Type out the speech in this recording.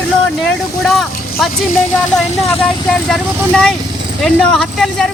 నేడు కూడా పశ్చిమ బెంగాల్లో ఎన్నో అఘాయిత్యాలు జరుగుతున్నాయి, ఎన్నో హత్యలు.